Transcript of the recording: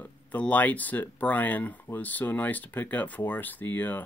The lights that Brian was so nice to pick up for us, the